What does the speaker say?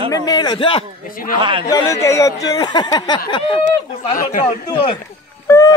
Me me lawm thiab. Yog li ces yog tsis.